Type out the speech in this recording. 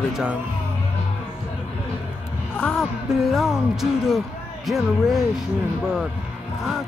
Every time. I belong to the generation, but I